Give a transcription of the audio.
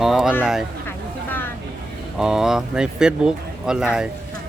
อ๋อออนไลน์ ขายอยู่ที่บ้าน อ๋อ ใน Facebook ออนไลน์ ค่ะ